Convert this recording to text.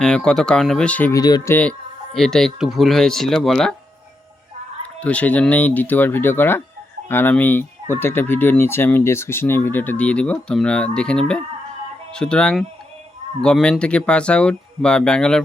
কত কাউন্ট হবে, সেই ভিডিওতে এটা একটু ভুল হয়েছিল বলা, তো সেই জন্যেই দ্বিতীয়বার ভিডিও করা। আর আমি প্রত্যেকটা ভিডিওর নিচে আমি ডেসক্রিপশনে ভিডিওটা দিয়ে দিব, তোমরা দেখে নেবে। সুতরাং গভর্নমেন্ট থেকে পাস আউট বা ব্যাঙ্গালোর।